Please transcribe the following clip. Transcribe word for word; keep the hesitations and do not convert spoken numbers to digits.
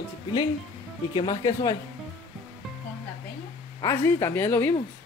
Chipilín. ¿Y qué más queso hay? Con jalapeño. Ah, sí, también lo vimos.